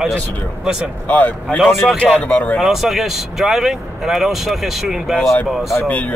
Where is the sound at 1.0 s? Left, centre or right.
Left.